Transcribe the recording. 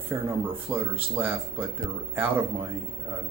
Fair number of floaters left, but they're out of my